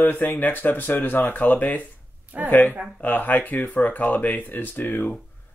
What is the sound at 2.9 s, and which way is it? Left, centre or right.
Speech, left.